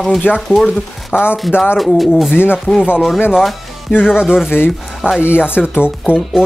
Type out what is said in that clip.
De acordo a dar o Vina por um valor menor, e o jogador veio aí e acertou com o